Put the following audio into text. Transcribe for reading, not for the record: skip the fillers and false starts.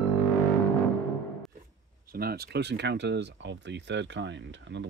So now it's Close Encounters of the Third Kind, another